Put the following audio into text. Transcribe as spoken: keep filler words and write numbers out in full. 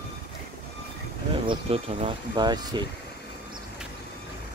И вот тут у нас бассейн.